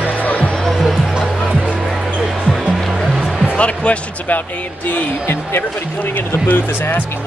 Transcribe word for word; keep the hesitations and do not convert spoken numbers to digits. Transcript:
A lot of questions about A M D, and everybody coming into the booth is asking,